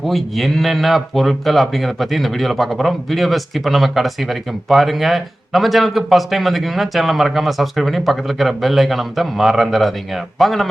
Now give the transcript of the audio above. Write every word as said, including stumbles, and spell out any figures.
என்னென்ன பொருட்கள் அப்படிங்கிறத பத்தி இந்த வீடியோல பார்க்க போறோம். வீடியோவை ஸ்கிப் பண்ணாம கடைசி வரைக்கும் பாருங்க. நம்ம சேனலுக்கு ஃபர்ஸ்ட் டைம் வந்துருக்கீங்கன்னா சேனலை மறக்காம சப்ஸ்கிரைப் பண்ணி பக்கத்துல இருக்கிற பெல் ஐக்கான அமைத்த மறந்துடாதீங்க. வாங்க நம்ம.